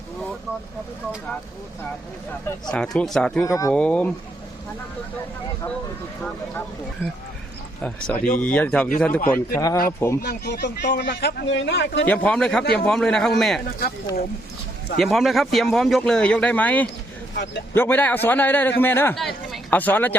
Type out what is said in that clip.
สาธุสาธุครับผม สวัสดีญาติธรรมทุกท่านทุกคนครับผม นั่งตัวตรงๆนะครับเงยหน้าขึ้น เตรียมพร้อมเลยครับเตรียมพร้อมเลยนะครับคุณแม่ นะครับผม เตรียมพร้อมเลยครับเตรียมพร้อมยกเลยยกได้ไหม ยกไม่ได้เอาสอนได้เลยคุณแม่เนอะเอาสอนแล้ว